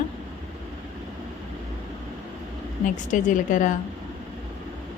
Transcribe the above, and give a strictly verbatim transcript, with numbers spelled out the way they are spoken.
Next జీలకర్ర.